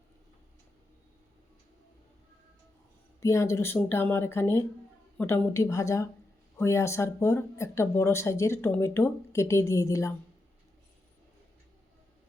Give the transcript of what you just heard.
পেঁয়াজ রসুনটা আমার এখানে মোটামুটি ভাজা হয়ে আসার পর একটা বড় সাইজের টমেটো কেটে দিয়ে দিলাম।